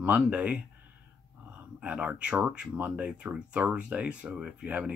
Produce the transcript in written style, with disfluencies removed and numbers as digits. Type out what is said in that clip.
Monday at our church, Monday through Thursday. So if you have any